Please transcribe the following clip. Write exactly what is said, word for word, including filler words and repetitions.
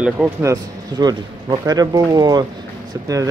Koks, nes, žodžiu, vakare buvo septyniasdešimt.